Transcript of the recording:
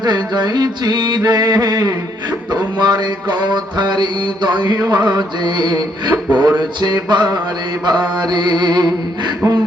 যাইছি রে, তোমার কথার হৃদয় মাঝে পড়ছে বারে বারে।